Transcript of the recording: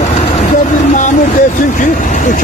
Bizə bir məmur desin ki, bu.